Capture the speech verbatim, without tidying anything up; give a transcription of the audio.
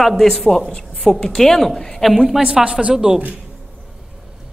Desse for, for pequeno, é muito mais fácil fazer o dobro.